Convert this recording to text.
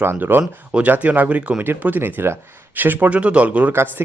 আন্দোলন ও জাতীয় নাগরিক কমিটির প্রতিনিধিরা। শেষ পর্যন্ত দলগুলোর কাছ থেকে।